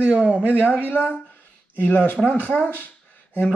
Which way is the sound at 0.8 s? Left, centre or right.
Left.